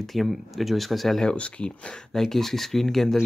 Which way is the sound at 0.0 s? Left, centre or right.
Centre.